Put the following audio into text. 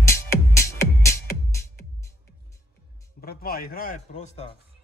Братва играет просто.